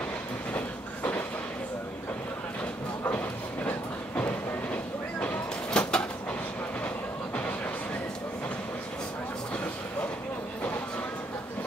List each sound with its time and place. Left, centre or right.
0.6 s train: left
5.7 s bird: centre